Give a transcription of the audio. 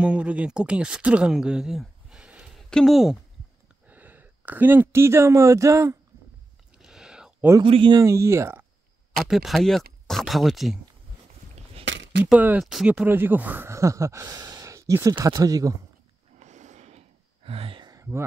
구멍으로 그냥 꽃갱이가 쑥 들어가는 거예요. 그게 뭐 그냥 뛰자마자 얼굴이 그냥 이 앞에 바위에 콱 박았지. 이빨 두 개 부러지고 입술 다 터지고. 뭐.